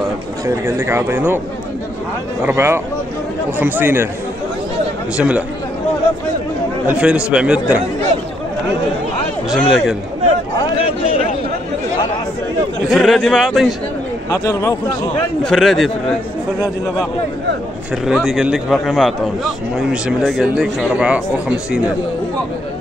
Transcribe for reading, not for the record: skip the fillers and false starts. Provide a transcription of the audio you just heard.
الخير قال لك عاطينو 54,000 جملة، 2700 درهم جملة. قال لك الفرادي ما عاطينش، عاطي 54. الفرادي لا باقي، الفرادي قال لك باقي ما عطاوش. المهم الجملة قال لك 54,000.